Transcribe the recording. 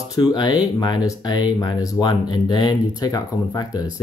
2a minus a minus 1, and then you take out common factors.